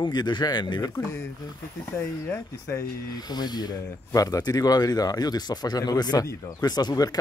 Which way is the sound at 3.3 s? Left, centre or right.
Left.